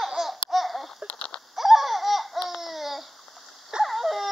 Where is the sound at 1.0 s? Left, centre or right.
Left.